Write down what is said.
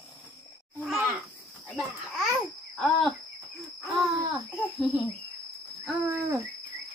Ba. Ba.